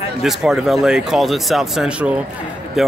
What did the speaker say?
This part of LA calls it South Central. There